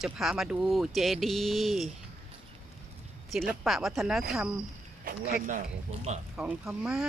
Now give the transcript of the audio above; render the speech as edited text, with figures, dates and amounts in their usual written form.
จะพามาดูเจดีย์ ศิลปะวัฒนธรรม ของล้านนาของพม่า ของพม่า